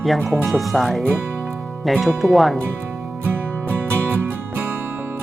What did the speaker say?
ยังคงสดใส ในทุกๆวัน